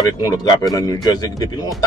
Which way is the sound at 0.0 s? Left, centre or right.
Centre.